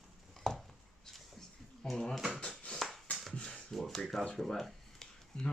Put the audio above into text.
Alright. What, 3 cards for a web? No.